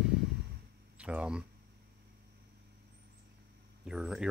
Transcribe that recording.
Your